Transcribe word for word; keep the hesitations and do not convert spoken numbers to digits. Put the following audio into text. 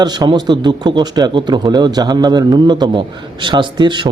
সমস্ত দুঃখ কষ্ট একত্র হলেও জাহান্নামের ন্যূনতম শাস্তির।